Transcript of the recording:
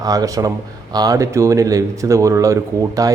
ആകർഷണം ആട് 2-വിന് ലഭിച്ചതുപോലുള്ള ഒരു കൂട്ടായ.